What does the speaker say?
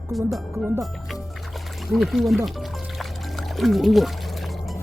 끌고 간다, 끌고 간다. 어이구, 끌고 간다. 어이구, 어이구.